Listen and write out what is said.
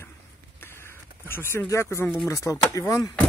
Так що всім дякую, з вами був Мирослав та Іван.